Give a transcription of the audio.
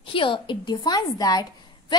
Here it defines that